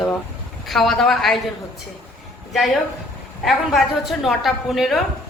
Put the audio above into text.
খাওয়া দাওয়ার আয়োজন হচ্ছে। যাই হোক, এখন বাজে হচ্ছে 9:15।